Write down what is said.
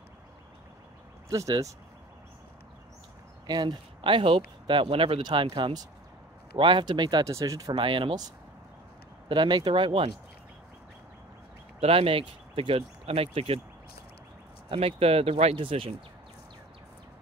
Just is. And I hope that whenever the time comes where I have to make that decision for my animals, that I make the right one. That I make the right decision.